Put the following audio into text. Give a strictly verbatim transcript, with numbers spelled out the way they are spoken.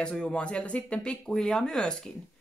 Sujumaan sieltä sitten pikkuhiljaa myöskin.